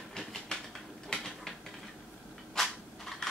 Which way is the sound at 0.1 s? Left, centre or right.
Centre.